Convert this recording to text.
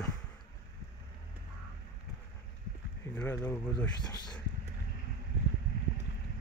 I gleda u budućnost.